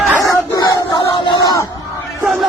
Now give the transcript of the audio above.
একাত্তরের দালালেরা।